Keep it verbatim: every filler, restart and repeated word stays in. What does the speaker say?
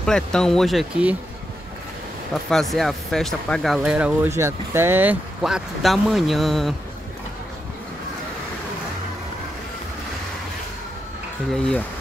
Completão hoje aqui pra fazer a festa pra galera hoje até quatro da manhã. Olha aí, ó.